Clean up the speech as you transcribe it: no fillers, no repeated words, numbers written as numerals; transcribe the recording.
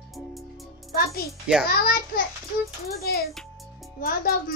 Papi, Yeah. Now I put two food in one of.